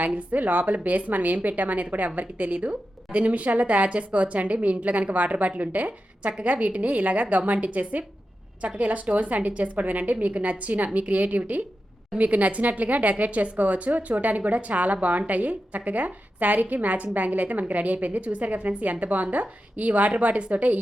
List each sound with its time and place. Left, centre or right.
0.0 s speech: right